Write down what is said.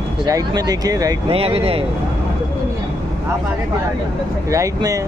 Right में देखिए, right नहीं, अभी नहीं। आप आगे। राइट में।